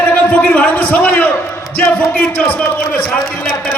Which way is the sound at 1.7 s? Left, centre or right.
Left.